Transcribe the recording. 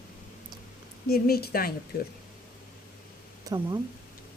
22'den yapıyorum. Tamam.